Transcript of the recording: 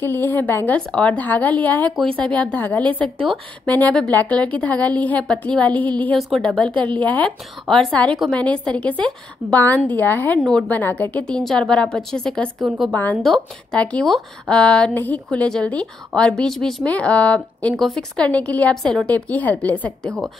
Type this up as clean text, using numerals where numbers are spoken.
के लिए हैं बैंगल्स। और धागा लिया है, कोई सा भी आप धागा ले सकते हो। मैंने यहाँ पे ब्लैक कलर की धागा ली है, पतली वाली ही ली है, उसको डबल कर लिया है और सारे को मैंने इस तरीके से बांध दिया है नोट बना करके। 3-4 बार आप अच्छे से कस के उनको बांध दो ताकि वो नहीं खुले जल्दी। और बीच बीच में इनको फिक्स करने के लिए आप सेलो टेप की हेल्प ले सकते हो।